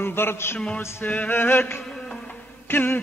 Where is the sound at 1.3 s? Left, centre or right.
Left.